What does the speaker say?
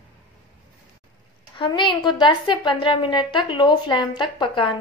हमने इनको 10 से 15 मिनट तक लो फ्लेम तक पकाना।